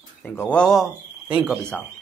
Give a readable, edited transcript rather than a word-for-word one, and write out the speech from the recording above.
Cinco huevos, cinco pisados.